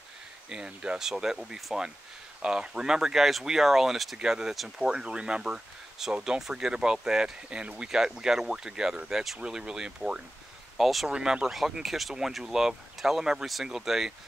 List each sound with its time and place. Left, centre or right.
0.5 s speech: centre
10.8 s speech: centre
11.1 s speech: centre